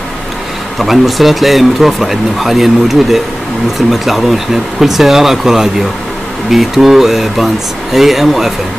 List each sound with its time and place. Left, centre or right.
0.7 s speech: centre